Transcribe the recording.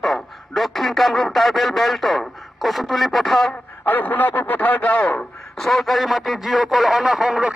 দক্ষিণ কামৰূপ ট্ৰাইবেল বেল্টৰ কচুতুলি পথাৰ আৰু সোণাপুৰ পথাৰ গাঁৱৰ চৰকাৰী মাটিত যিসকল অনাসংৰক্ষিত।